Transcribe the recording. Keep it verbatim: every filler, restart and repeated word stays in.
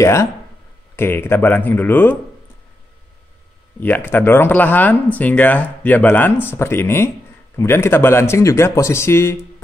Ya. Oke, kita balancing dulu. Ya, kita dorong perlahan sehingga dia balance seperti ini. Kemudian kita balancing juga posisi.